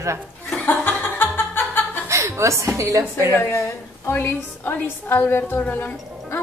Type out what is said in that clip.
Vos y los perros. Olis, Olis, Alberto Rolón.